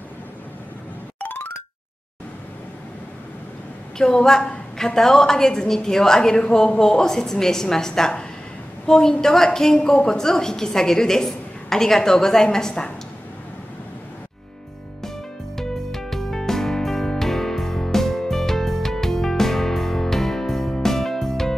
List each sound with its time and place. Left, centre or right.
1.2 s a sound: left
4.0 s a woman's voice: centre
4.4 s a woman's voice: centre
15.5 s music: centre